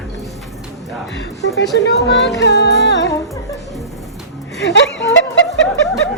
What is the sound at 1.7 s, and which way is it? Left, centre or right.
Music, left.